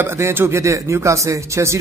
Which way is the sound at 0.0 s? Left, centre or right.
Right.